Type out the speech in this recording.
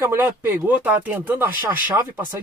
A mulher pegou, tava tentando achar a chave para sair.